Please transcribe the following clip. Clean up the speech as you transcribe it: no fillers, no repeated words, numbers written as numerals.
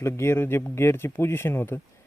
आपलं गिअर जे गिअरची पोझिशन होतं.